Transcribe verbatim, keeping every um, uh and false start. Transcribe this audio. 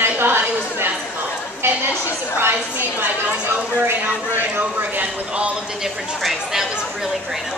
I thought it was the basketball. And then she surprised me by going over and over and over again with all of the different tricks. That was really great.